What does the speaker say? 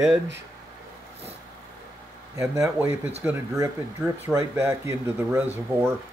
Edge. And that way, if it's going to drip, it drips right back into the reservoir.